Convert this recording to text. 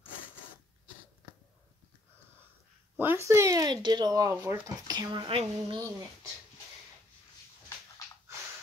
When I say I did a lot of work off camera, I mean it.